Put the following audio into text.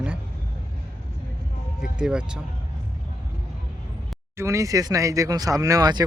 দেখতেই পাচ্ছ। টুনি শেষ নাই, দেখুন সামনেও আছে।